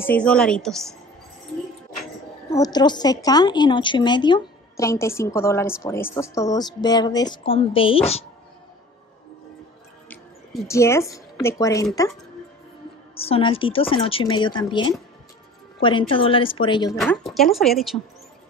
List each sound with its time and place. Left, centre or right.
0.0 s a woman's voice: centre
2.5 s a woman's voice: centre
10.0 s speech: centre
13.1 s a woman's voice: left
17.0 s a woman's voice: centre